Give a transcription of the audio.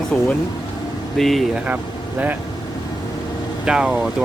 0D นะครับ และ เจ้าตัว